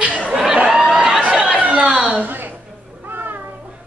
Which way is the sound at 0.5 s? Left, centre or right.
Centre.